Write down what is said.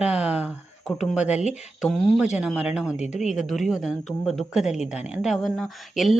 ಕುಟುಂಬದಲ್ಲಿ ತುಂಬ ಜನ ಮರಣ ಹೊಂದಿದ್ದರು. ಈಗ ದುರ್ಯೋಧನ ತುಂಬ ದುಃಖದಲ್ಲಿದ್ದಾನೆ. ಅಂದರೆ ಅವನ ಎಲ್ಲ.